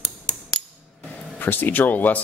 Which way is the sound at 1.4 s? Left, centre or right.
Left.